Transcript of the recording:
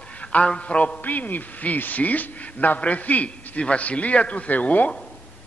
ανθρωπίνη φύσης να βρεθεί στη Βασιλεία του Θεού.